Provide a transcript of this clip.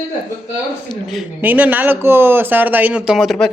ತೋರಿಸ್ತೀನಿ ಬಿಡಿ ನಿಮ್ಗೆ. ನೀನು 4590 ರೂಪಾಯಿ.